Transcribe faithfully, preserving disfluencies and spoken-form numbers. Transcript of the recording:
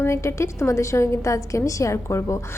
একটা টিপস তোমাদের সঙ্গে কিন্তু আজকে আমি শেয়ার করব।